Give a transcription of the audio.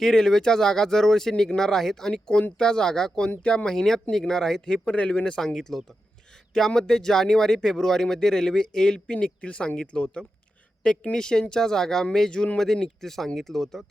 की रेल्वेच्या जागा दरवर्षी निघणार आहेत आणि कोणत्या जागा कोणत्या महिन्यात निघणार आहेत हे पण रेल्वेने सांगितलं होतं. त्यामध्ये जानेवारी फेब्रुवारीमध्ये रेल्वे ALP निघतील सांगितलं होतं. टेक्निशियनच्या जागा मे जूनमध्ये निघतील सांगितलं होतं.